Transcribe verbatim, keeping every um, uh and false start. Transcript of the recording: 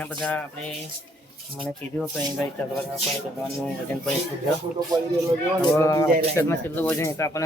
બધા આપણે મને કીધું કે અહીં ભાઈ તલવાર, પણ તલવારનું વજન પણ એટલું છે. હવે હકીકતમાં કેટલું વજન એ તો આપણને.